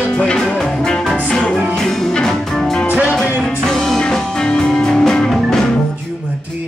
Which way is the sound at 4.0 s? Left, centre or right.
Centre.